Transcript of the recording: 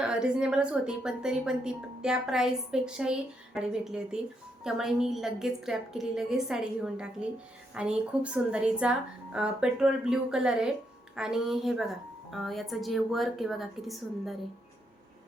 रिजनेबलच होती, पण तरी पण ती त्या प्राईसपेक्षाही साडी भेटली होती. त्यामुळे मी लगेच ग्रॅब केली, लगेच साडी घेऊन टाकली. आणि खूप सुंदर हिचा petrol blue colour आहे. आणि हे बघा, याचं जे वर्क आहे बघा किती सुंदर आहे.